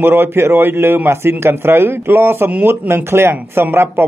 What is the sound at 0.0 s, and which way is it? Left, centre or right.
Speech, right.